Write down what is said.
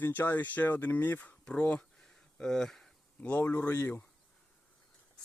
Розвінчаю ще один міф про ловлю роїв.